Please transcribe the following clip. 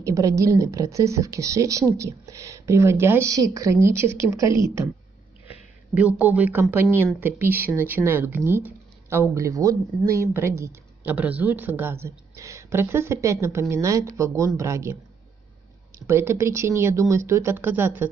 И бродильные процессы в кишечнике, приводящие к хроническим колитам. Белковые компоненты пищи начинают гнить, а углеводные бродить. Образуются газы. Процесс опять напоминает вагон браги. По этой причине, я думаю, стоит отказаться от